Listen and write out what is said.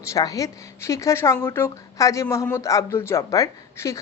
শাহেদ, শিক্ষা সংগঠক হাজী মোহাম্মদ আব্দুল জব্বার, শিক্ষা।